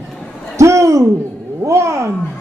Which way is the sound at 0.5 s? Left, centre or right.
Right.